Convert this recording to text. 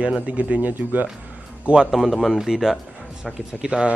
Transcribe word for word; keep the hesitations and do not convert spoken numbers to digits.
Nanti gedenya juga kuat teman-teman, tidak sakit-sakitan.